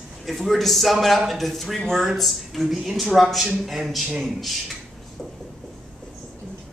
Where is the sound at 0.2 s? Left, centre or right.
Centre.